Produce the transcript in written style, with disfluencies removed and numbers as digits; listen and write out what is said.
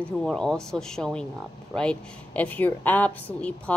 who are also showing up, right? If you're absolutely